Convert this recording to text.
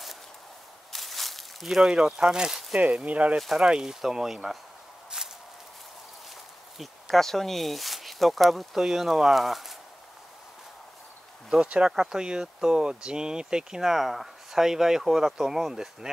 いろいろ試してみられたらいいと思います。一箇所に一株というのはどちらかというと人為的な栽培法だと思うんですね。